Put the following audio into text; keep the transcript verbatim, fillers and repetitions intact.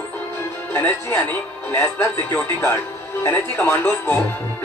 N S G यानी national security guard. N S G commandos को।